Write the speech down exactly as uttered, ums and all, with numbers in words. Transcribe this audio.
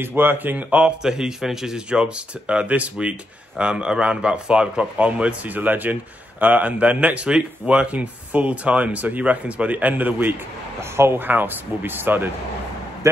He's working after he finishes his jobs t- uh, this week, um, around about five o'clock onwards. He's a legend. Uh, and then next week, working full time. So he reckons by the end of the week, the whole house will be studded.